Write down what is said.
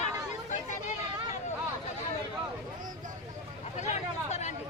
అసలు తీసుకురండి.